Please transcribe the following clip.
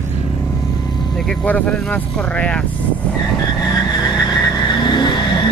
¿De qué cuero salen más correas?